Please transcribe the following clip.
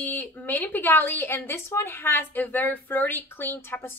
Made in Pigalle, and this one has a very flirty, clean type of